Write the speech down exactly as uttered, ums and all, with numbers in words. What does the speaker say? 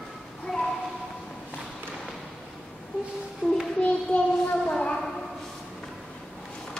これ。見てんのこれ。